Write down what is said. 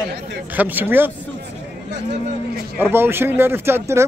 524,000 تاع الدرهم.